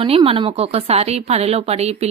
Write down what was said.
మనం ఒక్కొక్కసారి పనిలో పడి.